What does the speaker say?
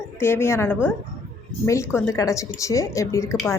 தேவையான அளவு மில்க் வந்து கிடச்சிக்கிச்சு. எப்படி இருக்குது பாருங்கள்.